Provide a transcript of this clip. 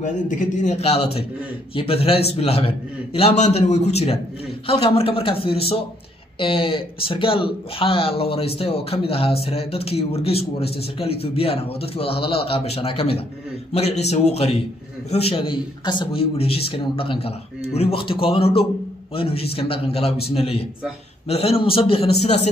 Ogaadeen dekadii inay qaadatay iyo badraadis bilaabeen, ilaa maantana way ku jiraan halkaa. Markaad fiiriso, sarkaal waxaa la wareystay oo kamid ahaa dadkii wargeysku wareystay, sarkaal Itoobiyaan ah oo dadkii wadahadallada qaabishanaa kamid ah, magaciisa wuu qariyey. Wuxuu sheegay qasab weye buu heshiiskan inuu dhaqan galaa, weli waqti kooban oo dhow waa inuu heshiiskan dhaqan galaa buu isna leeyahay. Madaxweyne Muuse Biixina sidaas.